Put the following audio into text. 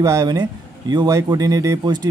आयो भने यो Y coordinate A positive.